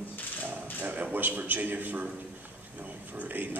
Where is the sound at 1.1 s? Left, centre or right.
Right.